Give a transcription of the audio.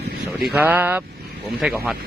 สวัสดีครับ ผมไทยกับฮอต